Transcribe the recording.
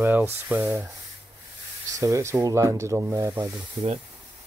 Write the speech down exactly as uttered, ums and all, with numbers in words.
Elsewhere, so it's all landed on there by the look of it.